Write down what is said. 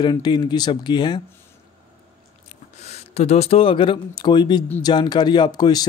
Guarantee इनकी सबकी है। तो दोस्तों अगर कोई भी जानकारी आपको इससे